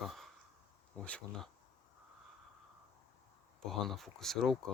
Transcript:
Ось вона. Погана фокусировка.